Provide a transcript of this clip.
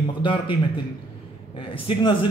مقدار قيمة ال signals.